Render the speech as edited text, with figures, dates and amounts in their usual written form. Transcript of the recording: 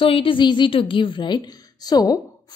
So it is easy to give, right? So